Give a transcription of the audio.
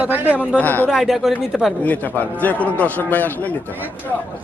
থাকবে এমন ধরনের গরু আইডিয়া করে নিতে পারবে। নিতে পারবে, যে কোনো দর্শক ভাই আসলে নিতে পারবে।